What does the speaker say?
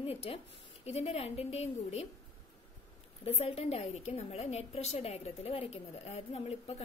എന്നിട്ട് ഇതിന്റെ രണ്ടിന്റെയും കൂടി റിസൾട്ടന്റ് ആയിരിക്കും നമ്മൾ നെറ്റ് പ്രഷർ ഡയഗ്രത്തിൽ വരയ്ക്കുന്നത്. അതായത് നമ്മളിപ്പോൾ